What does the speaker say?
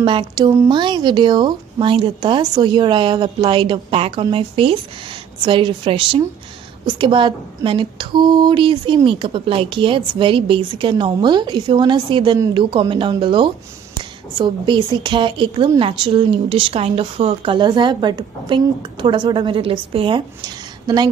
Back to my video, Mahi Dutta. So here I have applied a pack on my face. It's very refreshing. उसके बाद मैंने थोड़ी सी makeup apply किया है। It's very basic and normal. If you wanna see then do comment down below. So basic है, एकदम natural nudish kind of colours है, but pink थोड़ा थोड़ा मेरे लिप्स पे है। Then I